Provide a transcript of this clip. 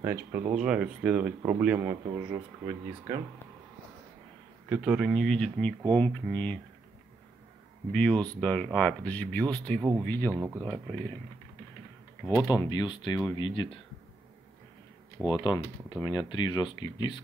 Значит, продолжаю исследовать проблему этого жесткого диска, который не видит ни комп, ни BIOS даже. А, подожди, BIOS-то его увидел. Ну-ка, давай проверим. Вот он, BIOS-то его видит. Вот он. Вот у меня три жестких диска.